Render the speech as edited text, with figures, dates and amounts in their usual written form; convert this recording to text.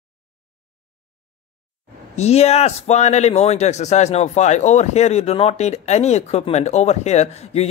Yes, finally moving to exercise number 5. Over here you do not need any equipment. Over here you